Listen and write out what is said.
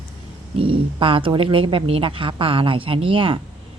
นี่ปลาตัวเล็กๆแบบนี้นะคะปลาอะไรคะเนี่ย